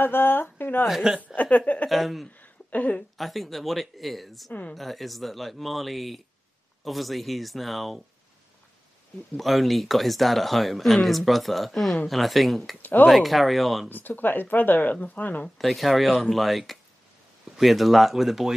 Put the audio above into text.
Brother. Who knows? I think that what it is is that, like, Marley, obviously he's now only got his dad at home and his brother, and I think they carry on. Let's talk about his brother in the final. They carry on like we're the boys.